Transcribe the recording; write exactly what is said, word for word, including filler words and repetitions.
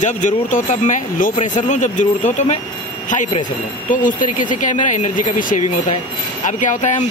जब ज़रूरत हो तब मैं लो प्रेशर लूँ, जब ज़रूरत हो तो मैं हाई प्रेशर लूँ। तो उस तरीके से क्या है, मेरा एनर्जी का भी सेविंग होता है। अब क्या होता है, हम।